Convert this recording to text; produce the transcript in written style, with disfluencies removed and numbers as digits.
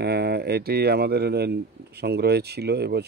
এটি আমাদের সংগ্রহে ছিল এবছর।